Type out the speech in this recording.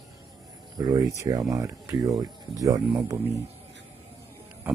রয়েছে আমার প্রিয় জন্মভূমি।